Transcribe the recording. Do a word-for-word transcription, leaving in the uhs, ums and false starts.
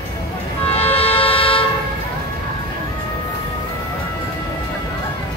(no speech)